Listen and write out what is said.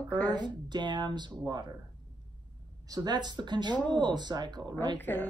Earth dams water. So that's the control cycle right there.